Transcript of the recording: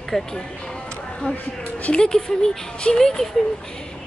Cookie. Oh, she looking for me. She looking for me.